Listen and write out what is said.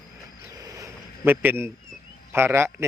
ไม่เป็น ภาระ